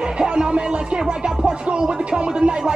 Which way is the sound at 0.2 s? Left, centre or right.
Centre.